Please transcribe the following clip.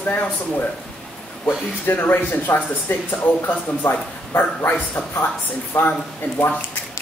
Down somewhere, where each generation tries to stick to old customs like burnt rice to pots and find and wash.